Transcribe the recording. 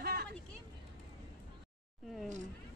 Manikim.